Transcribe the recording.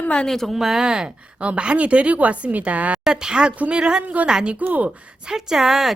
만에 정말 많이 데리고 왔습니다. 다 구매를 한 건 아니고 살짝.